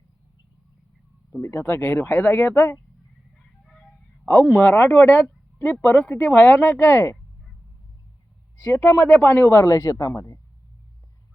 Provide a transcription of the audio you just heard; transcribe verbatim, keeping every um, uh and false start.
तुम्ही त्याचा गैरफायदा घेताय. अहो, मराठवाड्यातली परिस्थिती भयानक आहे. शेतामध्ये पाणी उभारलंय, शेतामध्ये.